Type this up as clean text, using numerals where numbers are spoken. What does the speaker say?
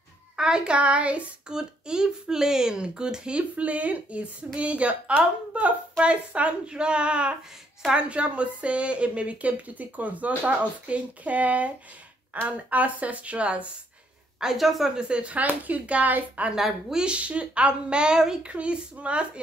Hi guys, good evening. Good evening. It's me, your humble friend Sandra. Sandra Mose, a Mary Kay beauty consultant of skincare and ancestors. I just want to say thank you guys, and I wish you a Merry Christmas.